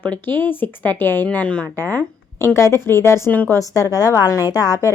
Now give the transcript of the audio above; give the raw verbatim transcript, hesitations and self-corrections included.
అప్పటికి six thirty అయిందనమాట. ఇంకైతే ఫ్రీ దర్శనంకి వస్తారు కదా, వాళ్ళని అయితే ఆపారు.